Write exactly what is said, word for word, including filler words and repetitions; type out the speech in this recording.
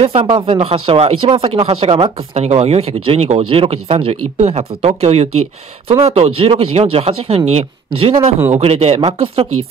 じゅうさんばん線の発車は、一番先の発車がマックス谷川よんひゃくじゅうに号じゅうろくじさんじゅういっぷん発東京行き。その後じゅうろくじよんじゅうはっぷんにじゅうななふん遅れてマックストキ。